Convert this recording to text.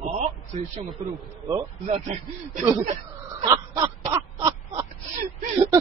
O, co ściąga perukę. O. Za to.